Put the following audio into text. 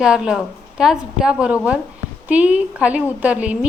विचारलं. त्याबरोबर ती खाली उतरली. मी.